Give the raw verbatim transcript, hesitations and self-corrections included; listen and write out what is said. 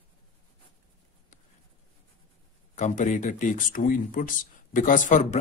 Comparator takes two inputs because for